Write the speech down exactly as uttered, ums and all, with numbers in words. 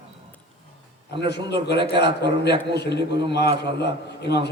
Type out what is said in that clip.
আমরা সুন্দর করে কেরাত করেন, এক মুসল্লি কইব মাশাআল্লাহ ইমাম।